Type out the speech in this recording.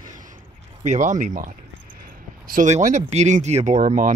We have Omnimon. So they wind up beating Diaboromon.